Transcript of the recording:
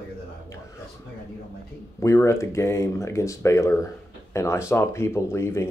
Player that I want. That's the player I need on my team. We were at the game against Baylor, and I saw people leaving.